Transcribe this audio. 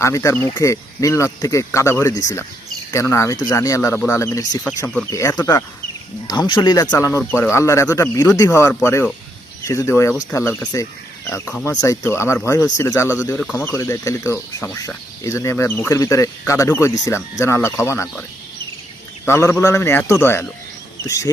আমি তার মুখে নীলনদ থেকে কাদা ভরে দিছিলাম, কেননা আমি তো জানি আল্লাহ রাব্বুল আলমিনের সিফাত সম্পর্কে। এতটা ধ্বংসলীলা চালানোর পরেও, আল্লাহর এতটা বিরোধী হওয়ার পরেও সে যদি ওই অবস্থা আল্লাহর কাছে ক্ষমা চাইতো, আমার ভয় হচ্ছিল যে আল্লাহ যদি ওরে ক্ষমা করে দেয় তাহলে তো সমস্যা। এই জন্য আমি আর মুখের ভিতরে কাদা ঢুকিয়ে দিছিলাম যেন আল্লাহ ক্ষমা না করে। তো আল্লাহ রাব্বুল আলমিন এত দয়ালু, তো সে।